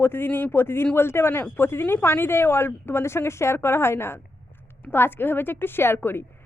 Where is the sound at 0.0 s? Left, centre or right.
Left.